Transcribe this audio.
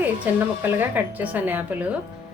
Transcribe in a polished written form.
చిన్న ముక్కలుగా కట్ చేశాను యాపిల్.